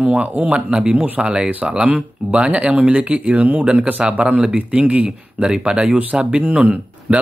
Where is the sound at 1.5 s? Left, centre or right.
Right.